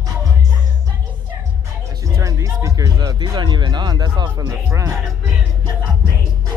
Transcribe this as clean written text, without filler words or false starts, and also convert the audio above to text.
I should turn these speakers up. These aren't even on. That's all from the front.